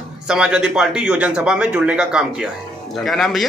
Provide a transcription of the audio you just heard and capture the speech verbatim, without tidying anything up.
Samajwadi party युवजन सभा में जुड़ने का काम किया है। क्या नाम भैया?